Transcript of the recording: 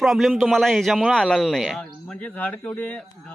Problem तुम्हाला ह्याच्यामुळे आलेला नाही आहे. म्हणजे झाड तेवढे.